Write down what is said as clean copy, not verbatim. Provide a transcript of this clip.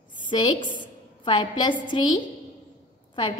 6, 5 plus 3, 5.